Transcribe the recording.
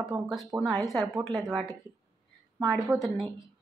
పాపం ఒక spoon oil సరిపోవట్లేదు వాటికి, మాడిపోతున్నాయి.